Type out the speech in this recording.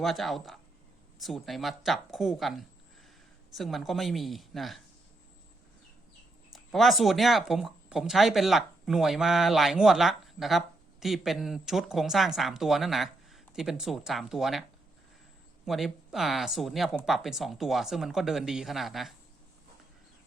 ว่าจะเอา สูตรไหนมาจับคู่กัน ซึ่งมันก็ไม่มีนะ เพราะว่าสูตรเนี้ยผมใช้เป็นหลักหน่วยมาหลายงวดละนะครับ ที่เป็นชุดโครงสร้าง 3 ตัวนั่นนะที่เป็นสูตร 3 ตัวเนี่ย งวดนี้ สูตรเนี่ยผมปรับเป็น 2 ตัว ซึ่งมันก็เดินดีขนาดนะ